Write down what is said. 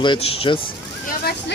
Yetişeceğiz. Yavaşla.